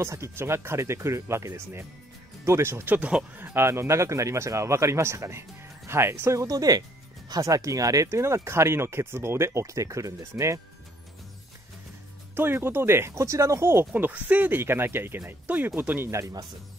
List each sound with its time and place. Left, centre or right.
0.0 s speech: right
2.9 s speech: centre
3.3 s speech: right
6.4 s speech: right
12.4 s speech: right
13.9 s speech: right
16.1 s speech: right